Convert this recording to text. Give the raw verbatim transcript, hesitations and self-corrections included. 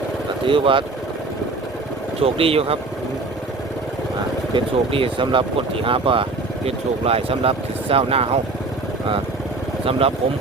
ก็ถือว่า โชคดีอยู่ครับ อ่าเป็นโชคดีสำหรับคนที่หาปลาเป็นโชคร้ายสำหรับที่ชาวนาเฮา อ่า สำหรับผม